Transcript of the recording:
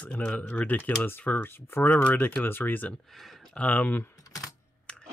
In a ridiculous, for whatever ridiculous reason.